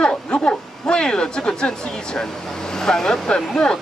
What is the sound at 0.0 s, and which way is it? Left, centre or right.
Speech, left.